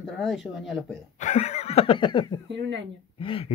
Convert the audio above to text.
Entra nada y yo venía a los pedos. En un año.